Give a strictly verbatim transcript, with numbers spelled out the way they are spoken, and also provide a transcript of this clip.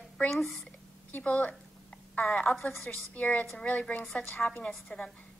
Brings people, uh, uplifts their spirits and really brings such happiness to them.